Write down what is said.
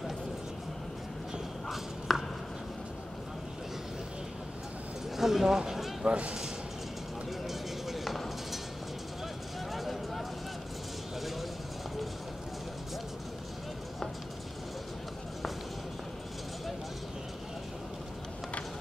अल्लाह।